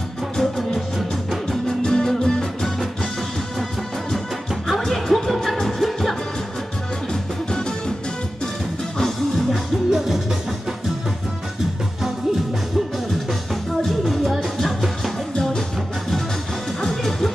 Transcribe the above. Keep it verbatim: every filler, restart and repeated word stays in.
아버지 공동작용 출격. 어기야 기어 어기야 기어 어기야 뱃놀이. 아버지.